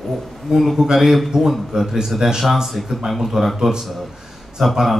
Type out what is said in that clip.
Un lucru care e bun, că trebuie să dea șanse cât mai multor actori să apară.